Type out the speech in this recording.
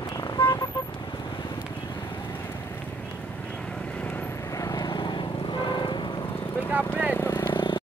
PKB.